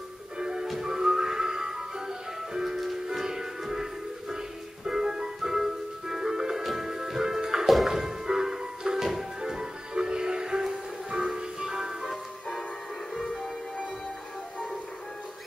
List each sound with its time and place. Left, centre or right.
0.4 s music: centre